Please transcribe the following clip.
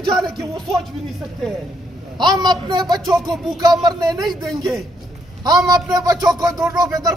जाने की वो सोच भी नहीं सकते हैं। हम अपने बच्चों को भूखा मरने नहीं देंगे। हम अपने बच्चों को रोडों पे।